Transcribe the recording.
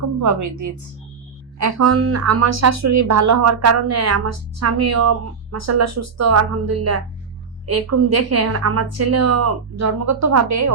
ভাবে দিয়েছে। এখন আমার শাশুড়ি ভালো হওয়ার কারণে আমার স্বামীও মাশাআল্লাহ সুস্থ, আলহামদুলিল্লাহ। এরকম দেখে আমার ছেলেও জন্মগতভাবে।